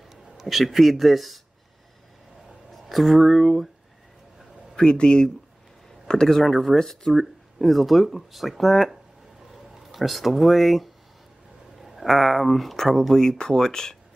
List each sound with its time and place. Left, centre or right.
0.1 s speech: centre
2.7 s speech: centre
4.7 s speech: left